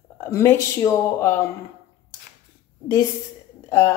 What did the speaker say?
Make sure this.